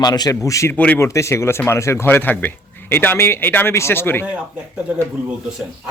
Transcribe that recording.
মানুষের ভুসির পরিবর্তে সেগুলো হচ্ছে মানুষের ঘরে থাকবে। এটা আমি বিশ্বাস করি। আপনি একটা জায়গায় ভুল বলতেছেন।